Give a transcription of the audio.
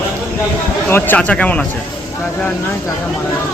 তোমার চাচা কেমন আছে? চাচা আর নাই, চাচা মারা গেছে।